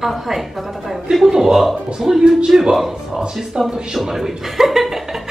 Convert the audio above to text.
あ、はい、バカ高いわけ。ってことは、その YouTuber のさ、アシスタント秘書になればいいんじゃない？